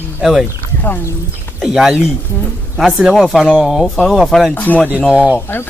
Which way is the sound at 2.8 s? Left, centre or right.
Centre.